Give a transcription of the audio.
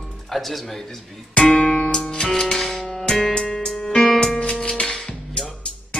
I just made this beat. Yup.